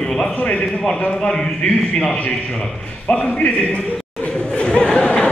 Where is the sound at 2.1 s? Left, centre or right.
Left.